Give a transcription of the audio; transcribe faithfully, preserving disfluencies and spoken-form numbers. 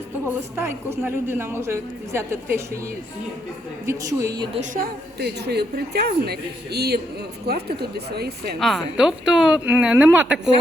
Того листа, і кожна людина може взяти те, що їй відчує її душа, те, що її притягне, і м, вкласти туди свої сенси. А, тобто м, нема такого.